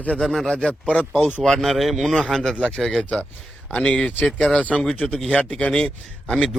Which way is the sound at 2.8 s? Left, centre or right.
Centre.